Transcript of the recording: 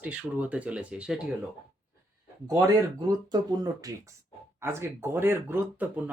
শুরু হতে চলেছে, সেটি হলো গড়ের গুরুত্বপূর্ণ ট্রিক্স। আজকে গড়ের গুরুত্বপূর্ণ।